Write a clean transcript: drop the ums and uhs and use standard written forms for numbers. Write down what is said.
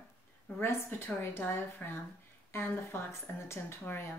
Respiratory diaphragm, and the falx and the tentorium.